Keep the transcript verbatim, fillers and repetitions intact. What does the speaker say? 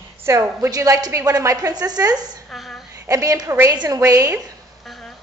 So, would you like to be one of my princesses? Uh-huh. And be in parades and wave? Uh-huh.